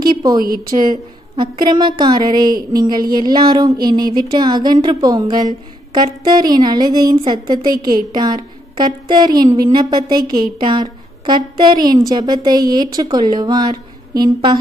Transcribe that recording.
போயிற்று. அக்கிரமக்காரரே, நீங்கள் எல்லாரும் என்னை விட்டு அகன்று போங்கள். கர்த்தர் என் அழுகையின் சத்தத்தை கேட்டார். கர்த்தர் என் விண்ணப்பத்தை கேட்டார். கர்த்தர் என் ஜெபத்தை ஏற்றுக்கொள்ளுவார். என்